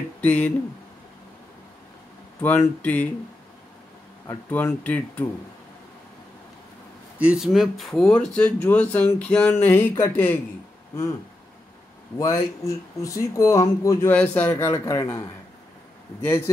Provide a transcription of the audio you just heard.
18, 20 और 22। इसमें 4 से जो संख्या नहीं कटेगी वह उसी को हमको जो है सर्कल करना है। जैसे।